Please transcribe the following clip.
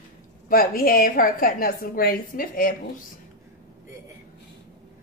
But we have her cutting up some Granny Smith apples.